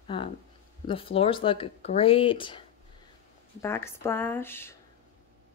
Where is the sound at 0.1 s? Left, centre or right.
Centre.